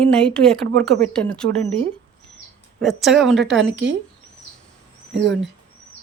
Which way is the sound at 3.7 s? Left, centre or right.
Right.